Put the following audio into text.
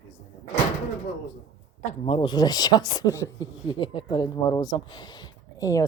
Перед морозом. Так, мороз уже час уже є перед морозом. І